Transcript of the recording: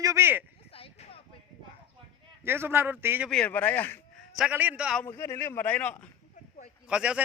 อยู่พี่ อยู่สำนักดนตรีอยู่พี่บ่ได้อะ สักกะลินตัวเอามาขึ้นให้ลืมบ่ได้เนาะ ขอเสียงใส่